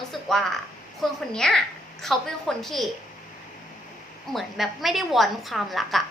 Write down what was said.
รู้สึกว่าคนคนนี้เขาเป็นคนที่ เหมือนแบบไม่ได้วอนความรักอะ